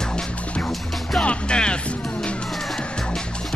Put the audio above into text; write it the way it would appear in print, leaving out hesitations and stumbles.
Darkness.